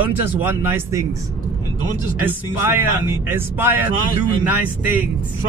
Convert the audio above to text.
Don't just want nice things. And don't just do things for money. Aspire to do nice things.